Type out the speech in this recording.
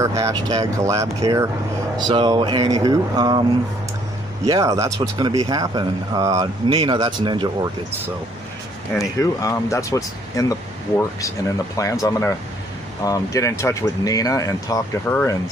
Hashtag CollabCare. So, anywho, yeah, that's what's going to be happening. Nina, that's Ninja Orchids. So, anywho, that's what's in the works and in the plans. I'm going to get in touch with Nina and talk to her and